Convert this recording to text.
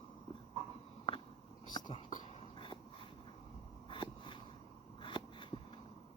Ось так.